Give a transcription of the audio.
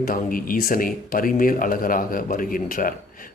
தாங்கி ஈசனே பரிமேல் அழகராக வருகின்றார்.